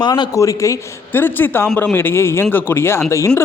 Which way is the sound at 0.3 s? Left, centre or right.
Left.